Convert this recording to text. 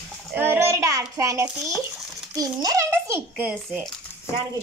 വേറൊരു dark fantasy, പിന്നെ രണ്ട് സ്നിക്കേഴ്സ്.